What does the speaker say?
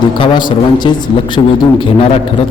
देखावा सर्वांचेच लक्ष वेधून घेणारा ठरत.